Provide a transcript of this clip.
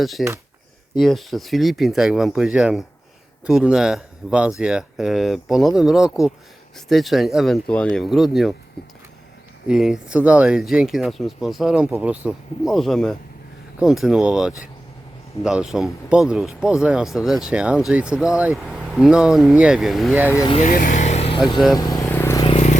Serdecznie jeszcze z Filipin, tak jak Wam powiedziałem, tournée w Azję po nowym roku, styczeń, ewentualnie w grudniu. I co dalej? Dzięki naszym sponsorom po prostu możemy kontynuować dalszą podróż. Pozdrawiam serdecznie, Andrzej. Co dalej? No nie wiem, nie wiem, nie wiem. Także.